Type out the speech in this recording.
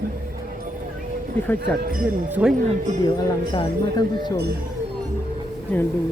ที่เขาจัดขึ้นสวยงามทีเดียวอลังการมากท่านผู้ชม เนี่ยดู